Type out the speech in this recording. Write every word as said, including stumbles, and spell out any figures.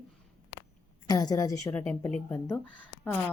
ರಾಜರಾಜೇಶ್ವರ ಟೆಂಪಲಿಗೆ ಬಂದು.